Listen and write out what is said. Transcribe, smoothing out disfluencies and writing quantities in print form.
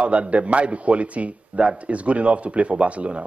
That there might be quality that is good enough to play for Barcelona.